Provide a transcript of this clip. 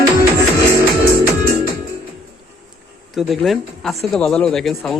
তো দেখলেন আস্তে তো বাজালেও দেখেন সাউন্ড।